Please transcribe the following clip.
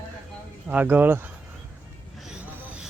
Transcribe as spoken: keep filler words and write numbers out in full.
આગળ.